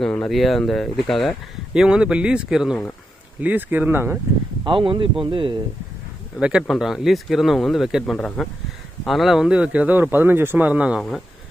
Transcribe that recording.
நிறைய அந்த இதுக்காக. இவங்க வந்து இப்போ லீஸ்க்கு இருந்தாங்க. அவங்க வந்து இப்போ வந்து வெக்கேட் பண்ணுறாங்க. லீஸ்க்கு இருந்தவங்க வந்து வெக்கேட் பண்ணுறாங்க. அதனால் வந்து கிட்டத்தட்ட ஒரு 15 வருஷமாக இருந்தாங்க அவங்க.